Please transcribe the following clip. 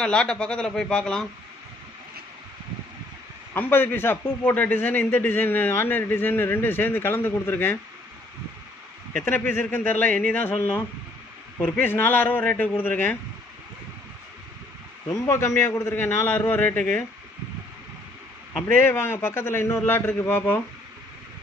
லாட்டை பக்கத்தில் போய் பார்க்கலாம். 50 பீஸா பூ போட்ட டிசைன், இந்த design, ordinary design ரெண்டும் சேர்ந்து கலந்து கொடுத்துருக்கேன். எத்தனை பீஸ் இருக்குன்னு தெரில, எண்ணி தான் சொல்லணும். ஒரு பீஸ் 4000 ரூபா ரேட்டுக்கு கொடுத்துருக்கேன். ரொம்ப கம்மியாக கொடுத்துருக்கேன் 4000 ரூபா ரேட்டுக்கு. அப்படியே வாங்க, பக்கத்தில் இன்னொரு லாட் இருக்குது, பார்ப்போம்.